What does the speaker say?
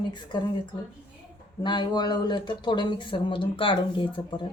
Mix करून घेतलं. नाही वळवलं तर थोडं मिक्सरमधून काढून घ्यायचं परत.